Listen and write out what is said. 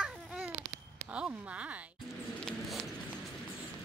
Oh my.